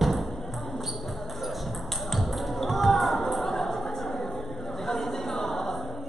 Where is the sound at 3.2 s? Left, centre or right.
Centre.